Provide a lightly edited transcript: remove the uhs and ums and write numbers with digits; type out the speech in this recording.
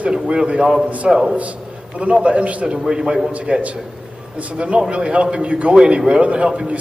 Interested in where they are themselves, but they're not that interested in where you might want to get to. And so they're not really helping you go anywhere, they're helping you